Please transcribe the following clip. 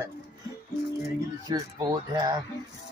We're gonna get the shirt, fold it in half.